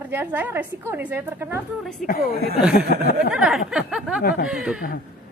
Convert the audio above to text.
Kerjaan saya resiko nih, saya terkenal tuh resiko gitu. Beneran.